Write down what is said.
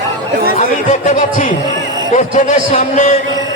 আমি দেখতে পাচ্ছি স্টেজের সামনে।